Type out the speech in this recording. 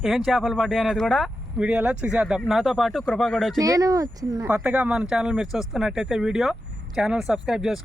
ఏం చేపలు పడ్డాయి అనేది కూడా వీడియోలో చూసేద్దాం. నాతో పాటు కృప కూడా వచ్చింది. నేను వచ్చిన. కొత్తగా మన ఛానల్ మీరు చూస్తున్నట్టయితే video channel subscribe చేసుకో.